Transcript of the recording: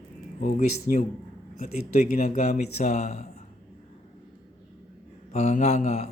Hugis niyog. At ito'y ginagamit sa panganganga.